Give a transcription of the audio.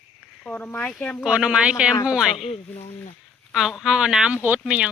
ກໍໜໍ່ໄມ້ແຄມຫ້ວຍ ກໍໜໍ່ໄม้แคมห้วย พี่น้องนี่นะ เอาเฮาเอาน้ำฮดไม่ยัง